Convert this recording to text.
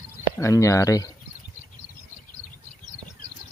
Anyari?